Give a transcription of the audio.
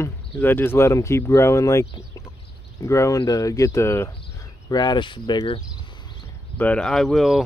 Because I just let them keep growing to get the radish bigger. But I will.